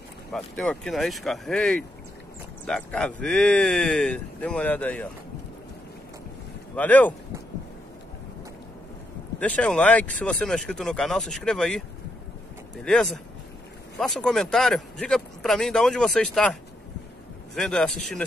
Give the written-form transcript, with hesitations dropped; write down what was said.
Bateu aqui na isca rei da caveira. Dê uma olhada aí, ó. Valeu? Deixa aí um like, se você não é inscrito no canal, se inscreva aí. Beleza? Faça um comentário, diga pra mim de onde você está vendo, assistindo.